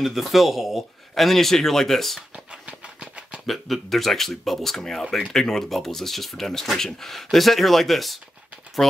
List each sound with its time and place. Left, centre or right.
0.0 s speech: centre
2.3 s a sound: right
3.4 s speech: centre